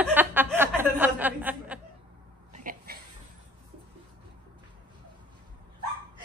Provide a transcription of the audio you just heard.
I thought that was gonna be Okay.